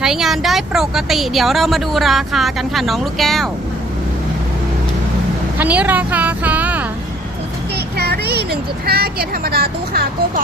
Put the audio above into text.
ช้งานได้ปกติ เดี๋ยวเรามาดูราคากันค่ะน้องลูกแก้ว คันนี้ราคาค่ะ Suzuki Carry 1.5 เกียร์ธรรมดาตู้คาร์โก้